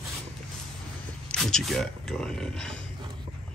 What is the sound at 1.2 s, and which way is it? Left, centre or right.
Speech, centre.